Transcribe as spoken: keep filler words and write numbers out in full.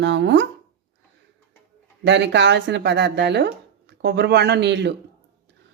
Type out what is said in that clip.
దానికి కావాల్సిన పదార్థాలు: కొబ్బరి బొండం నీళ్ళు.